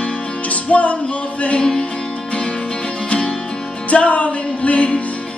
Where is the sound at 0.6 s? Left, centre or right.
Left.